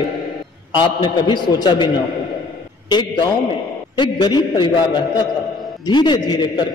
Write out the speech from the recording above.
आपने कभी सोचा भी ना होगा। एक गांव में एक गरीब परिवार रहता था। धीरे धीरे कर।